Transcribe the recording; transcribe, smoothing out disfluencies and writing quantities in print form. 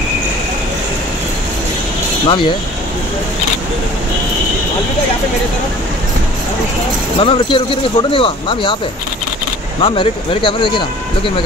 Ma'am ये ma'am ma'am रुकिए रुकिए रुकिए, फोटो नहीं हुआ मैम यहाँ पे। मैम मेरे कैमरे देखिए ना, लुक इन।